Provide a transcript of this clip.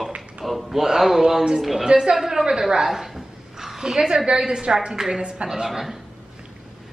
Whatever one. Just don't do it over the rug. Okay, you guys are very distracting during this punishment.